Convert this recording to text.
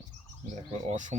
দেখো।